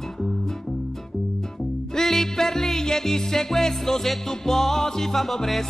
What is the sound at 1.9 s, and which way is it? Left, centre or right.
Music, centre.